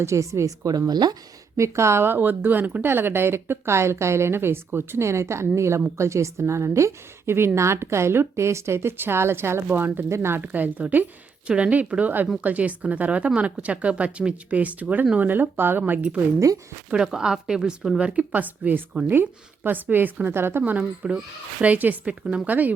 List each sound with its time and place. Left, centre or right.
0.0 s speech: right
1.5 s a woman's voice: right
10.4 s speech: right
16.9 s a woman's voice: centre